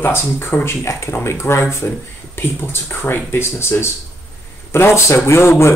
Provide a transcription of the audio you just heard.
That's encouraging economic growth and people to create businesses. But also, we all work